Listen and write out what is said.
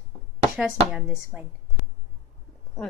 Trust me on this one.